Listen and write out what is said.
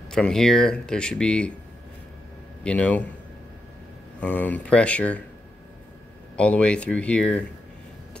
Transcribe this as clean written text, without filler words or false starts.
From here, there should be, pressure all the way through here to